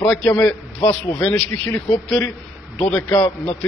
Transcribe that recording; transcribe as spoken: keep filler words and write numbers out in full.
Праќаме два словенечки хеликоптери, додека на